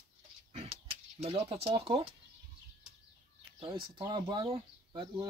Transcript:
ملات چاق کن. تا این ستان هم بردم بعد او.